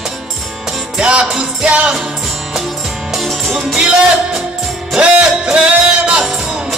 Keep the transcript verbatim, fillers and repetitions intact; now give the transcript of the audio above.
Stea cu stea, un bilet de tren ascuns.